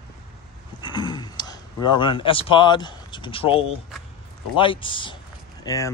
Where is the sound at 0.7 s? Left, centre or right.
Centre.